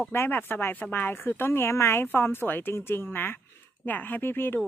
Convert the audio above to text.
ได้แบบสบายๆ คือต้นนี้ไม้ฟอร์มสวยจริง ๆ นะ อยากให้พี่ๆดู